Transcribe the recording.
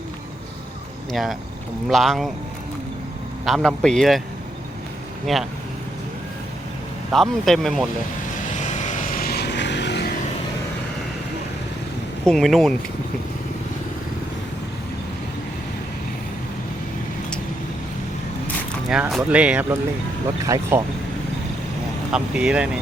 เนี่ยผมล้าง น้ำดำปีเลย เนี่ย ดำเต็มไปหมดเลย พุ่งไปนู่น เนี่ยรถเล่ครับรถเล่รถขายของ ทำปีเลยนี่